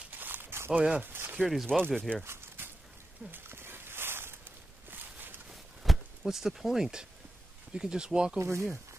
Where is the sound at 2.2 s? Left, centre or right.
Right.